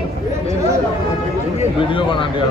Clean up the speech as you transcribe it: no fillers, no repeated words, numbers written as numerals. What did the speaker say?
Video बना दिया।